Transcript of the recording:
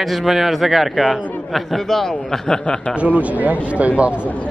Kręcisz, bo nie masz zegarka. Wydało się. Dużo ludzi, nie? W tej Wawce.